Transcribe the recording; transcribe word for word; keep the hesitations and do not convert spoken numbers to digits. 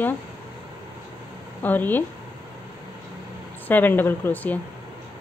और ये seven double crochet.